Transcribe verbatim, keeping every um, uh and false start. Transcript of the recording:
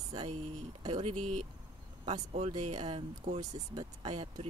I I already passed all the um, courses, but I have to.